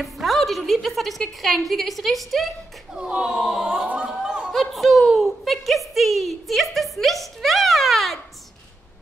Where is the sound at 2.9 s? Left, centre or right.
Centre.